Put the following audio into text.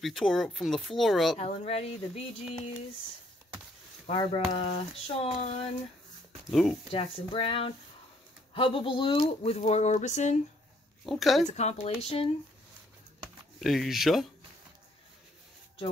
Be tore up from the floor up. Helen Reddy, the Bee Gees, Barbara, Sean, Ooh. Jackson Browne, Hubba Baloo with Roy Orbison. Okay. It's a compilation. Asia. Joe.